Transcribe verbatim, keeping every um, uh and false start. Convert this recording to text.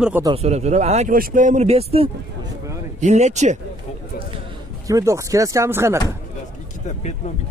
Bir qator so'rab so'rab, amaki qo'shib qo'yay buni besti. Yil nechi? ikki ming to'qqiz. Kraskamiz qanaqa? Ikkita пятно.